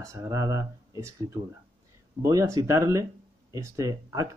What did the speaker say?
Sagrada Escritura. Voy a citarle este acto.